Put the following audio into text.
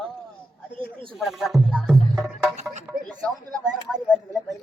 அதுக்கு இங்கிலீஷ் படம் பார்த்துக்கலாம். இல்ல, சவுண்ட்லாம் வேற மாதிரி வருதுல்ல.